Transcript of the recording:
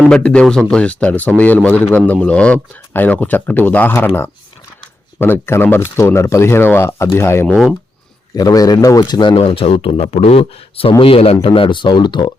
బట్టి దేవుడు సంతోషిస్తాడు. సమూయేలు మొదటి గ్రంథంలో ఆయన ఒక చక్కటి ఉదాహరణ మనకి కనబరుస్తూ ఉన్నాడు. 15వ అధ్యాయము 22వ వచనాన్ని మనం చదువుతున్నప్పుడు సమూయేలు అంటున్నాడు సౌలుతో,